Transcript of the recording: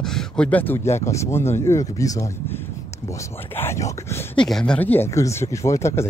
hogy be tudják azt mondani, hogy ők bizony boszorkányok. Igen, mert hogy ilyen kurzusok is voltak az.